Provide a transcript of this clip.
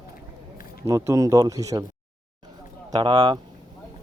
নতুন দল হিসাবে। তারা।